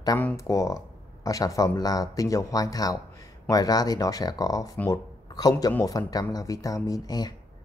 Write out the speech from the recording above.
Trăm của sản phẩm là tinh dầu hoa anh thảo. Ngoài ra thì nó sẽ có 0.1% là vitamin E.